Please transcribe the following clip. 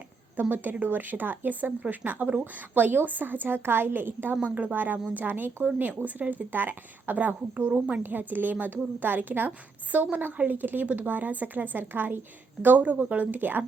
92 ವರ್ಷದ ಎಸ್.ಎಂ. ಕೃಷ್ಣ ಅವರು ವಯೋಸಹಜ ಕಾಯಿಲೆಯಿಂದ ಮಂಗಳವಾರ ಮುಂಜಾನೆ ಕೊನೆ ಉಸಿರೆಳೆದಿದ್ದಾರೆ. ಅವರ ಹುಟ್ಟೂರು ಮಂಡ್ಯ ಜಿಲ್ಲೆ ಮಧೂರು ತಾಲೂಕಿನ ಸೋಮನಹಳ್ಳಿಯಲ್ಲಿ ಬುಧವಾರ ಸಕಲ ಸರ್ಕಾರಿ ಗೌರವಗಳೊಂದಿಗೆ.